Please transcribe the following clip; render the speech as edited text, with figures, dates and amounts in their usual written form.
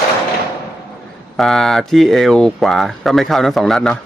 ที่เอวขวาก็ไม่เข้าทั้งสองนัดเนาะ